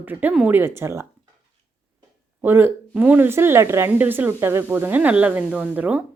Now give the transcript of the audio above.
விட்டுட்டு மூடி வச்சிடலாம். ஒரு 3 விசில் இல்லாட்டி 2 விசில் விட்டாவே போதுங்க, நல்லா வெந்து வந்துடும்.